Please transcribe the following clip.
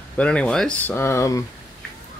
But anyways,